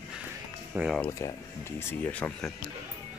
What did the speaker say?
Maybe I'll look at DC or something.